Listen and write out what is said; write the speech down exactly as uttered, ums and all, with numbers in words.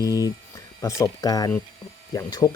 ประสบการณ์อย่างโชก